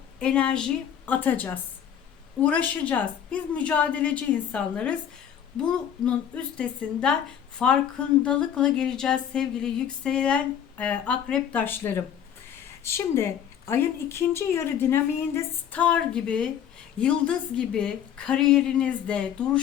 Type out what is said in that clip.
Enerji atacağız. Uğraşacağız. Biz mücadeleci insanlarız. Bunun üstesinden farkındalıkla geleceğiz sevgili yükselen akrep taşlarım. Şimdi ayın ikinci yarı dinamiğinde star gibi, yıldız gibi kariyerinizde, duruş.